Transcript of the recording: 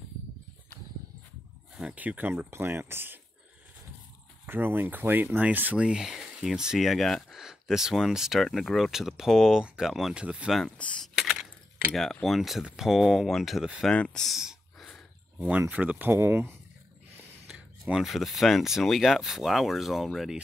Cucumber plants growing quite nicely. You can see I got this one starting to grow to the pole, got one to the fence. We got one to the pole, one to the fence, one for the pole, one for the fence, and we got flowers already.